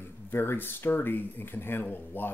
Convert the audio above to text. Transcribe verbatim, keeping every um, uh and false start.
Very sturdy and can handle a lot.